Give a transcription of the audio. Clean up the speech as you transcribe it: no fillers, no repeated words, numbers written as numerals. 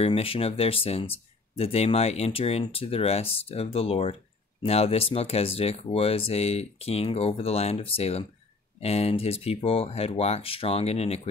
Remission of their sins, that they might enter into the rest of the Lord. Now this Melchisedec was a king over the land of Salem, and his people had waxed strong in iniquity.